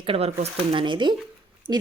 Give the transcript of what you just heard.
ఎక్కడ వరకు వస్తుంది అనేది.